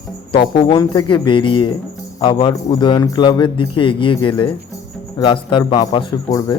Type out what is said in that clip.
তপোবন থেকে বেরিয়ে আবার উদয়ন ক্লাবের দিকে এগিয়ে গেলে রাস্তার বাঁ পাশে পড়বে।